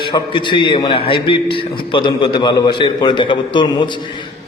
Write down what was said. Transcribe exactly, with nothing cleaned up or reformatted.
সবকিছুই মানে হাইব্রিড উৎপাদন করতে ভালোবাসে। এরপরে দেখাবো তরমুজ।